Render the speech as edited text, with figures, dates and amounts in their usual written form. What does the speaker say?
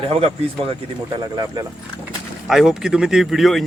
हा बघा, पीस बघा किती मोठा लागला आपल्याला. I hope की तुम्ही ती व्हिडिओ.